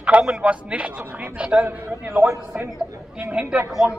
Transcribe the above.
Kommen, was nicht zufriedenstellend für die Leute sind, die im Hintergrund.